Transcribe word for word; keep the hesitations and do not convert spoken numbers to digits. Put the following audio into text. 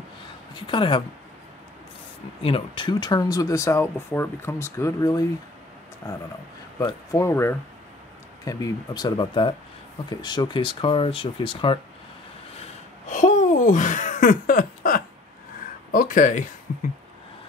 You gotta have, you know, two turns with this out before it becomes good, really? I don't know. But foil rare. Can't be upset about that. Okay, showcase card, showcase card. Oh! Okay.